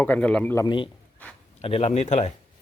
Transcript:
กันกับลำนี้ อันนี้ลำนี้เท่าไหร่